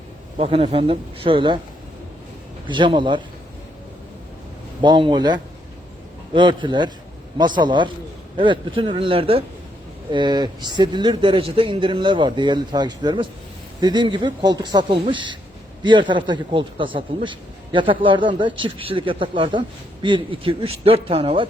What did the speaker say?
Bakın efendim şöyle pijamalar, banvole, örtüler, masalar. Evet, bütün ürünlerde hissedilir derecede indirimler var değerli takipçilerimiz. Dediğim gibi koltuk satılmış. Diğer taraftaki koltuk da satılmış. Yataklardan da çift kişilik yataklardan 1, 2, 3, 4 tane var.